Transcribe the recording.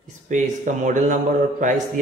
इस पर इसका मॉडल नंबर और प्राइस दिया।